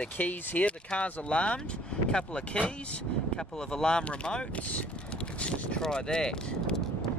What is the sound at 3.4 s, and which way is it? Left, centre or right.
Speech, centre.